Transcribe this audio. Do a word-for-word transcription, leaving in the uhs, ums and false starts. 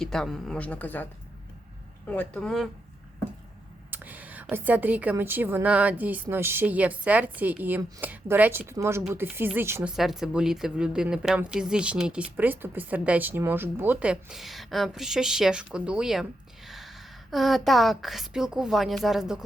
Там, можна казати. От, тому ось ця трійка мечів, вона дійсно ще є в серці. І, до речі, тут може бути фізично серце боліти в людини. Прям фізичні якісь приступи сердечні можуть бути. Е, Про що ще шкодує? Е, Так, спілкування зараз.